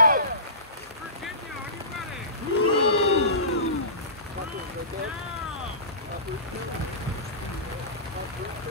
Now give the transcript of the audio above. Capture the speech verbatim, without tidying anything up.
Virginia, are you ready? Down.